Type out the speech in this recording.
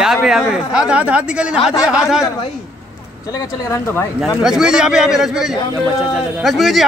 यहाँ पे, यहाँ पे। हाथ हाथ हाथ निकालिए ना, हाथ हाथ हाथ। चलेगा चलेगा, रहने दो भाई। रश्मिका जी यहाँ पे, यहाँ पे रश्मिका जी, रश्मिका जी।